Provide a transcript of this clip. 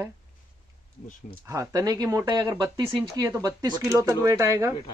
उसमें। हाँ, तने की मोटाई अगर 32 इंच की है तो 32 किलो तक वेट आएगा।